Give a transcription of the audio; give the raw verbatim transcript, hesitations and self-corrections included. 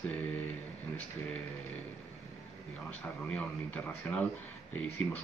En este, digamos, esta reunión internacional eh, hicimos.